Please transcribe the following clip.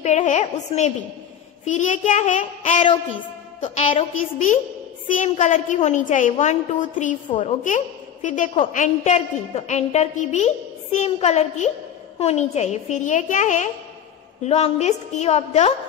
Paid है उसमें भी। फिर ये क्या है, एरो कीज, तो एरो कीज भी सेम कलर की होनी चाहिए, 1 2 3 4, ओके। फिर देखो एंटर की, तो एंटर की भी सेम कलर की होनी चाहिए। फिर ये क्या है, longest key of the